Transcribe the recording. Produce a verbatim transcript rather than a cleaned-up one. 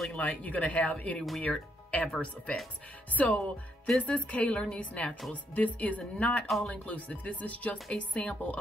Like you're gonna have any weird adverse effects. So this is K Lernice Naturals. This is not all inclusive. This is just a sample.